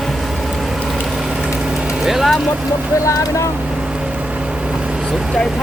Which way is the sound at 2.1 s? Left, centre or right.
Centre.